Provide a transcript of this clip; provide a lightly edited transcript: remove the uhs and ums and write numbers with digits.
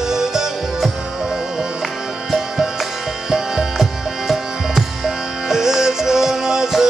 The world. It's gonna.